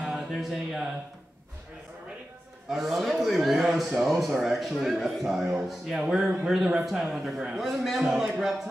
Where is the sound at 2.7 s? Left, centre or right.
Centre.